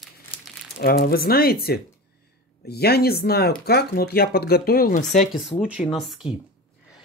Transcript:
Вы знаете, я не знаю как, но вот я подготовил на всякий случай носки.